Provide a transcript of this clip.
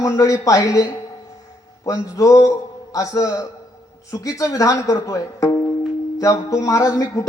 मंडळी पाहिले, पण जो असं चुकीचं विधान करतोय त्या तो महाराज मी कुठे.